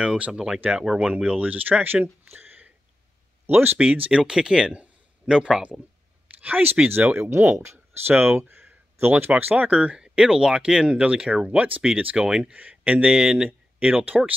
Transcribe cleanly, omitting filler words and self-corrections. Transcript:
Something like that, where one wheel loses traction. Low speeds, it'll kick in, no problem. High speeds, though, it won't. So the LunchBox Locker, it'll lock in, it doesn't care what speed it's going, and then it'll torque.